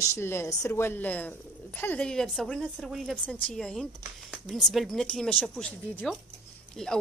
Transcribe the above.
السروال بحال هذا اللي لابسه، ورينا السروال اللي لابسه انت يا هند، بالنسبة للبنات اللي ما شافوش الفيديو.